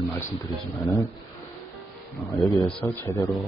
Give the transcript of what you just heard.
말씀드리지만은 여기에서 제대로.